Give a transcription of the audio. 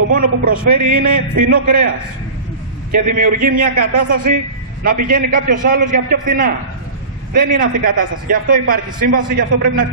Το μόνο που προσφέρει είναι φθηνό κρέας και δημιουργεί μια κατάσταση να πηγαίνει κάποιος άλλος για πιο φθηνά. Δεν είναι αυτή η κατάσταση. Γι' αυτό υπάρχει σύμβαση, γι' αυτό πρέπει να